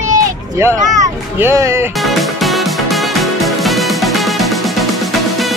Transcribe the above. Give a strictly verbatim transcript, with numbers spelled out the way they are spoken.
Yeah. Yeah.